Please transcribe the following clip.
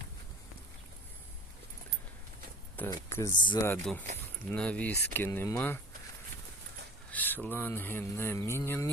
Так, ззаду навіски нема. Шланги не міняні.